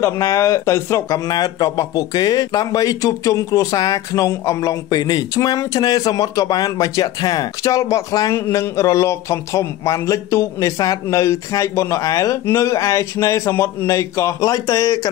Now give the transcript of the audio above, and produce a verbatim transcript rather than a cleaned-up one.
ដំណើរទៅស្រុកកំណើតរបស់ពួកគេដើម្បីជួបជុំគ្រួសារក្នុងអំឡុងពេលនេះ។ ឆ្មាំឆ្នេរសមុទ្រក៏បានបញ្ជាក់ថា ខ្យល់បក់ខ្លាំងនិងរលកធំៗបានលិចទូកនេសាទនៅថ្ងៃបុណ្យណូអែលនៅឯឆ្នេរសមុទ្រនៃកោះឡៃតេ។